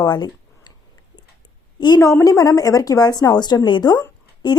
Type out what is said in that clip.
ఈ నోముని మనం ఎవరికి ఇవ్వాల్సిన అవసరం లేదు. ఇది.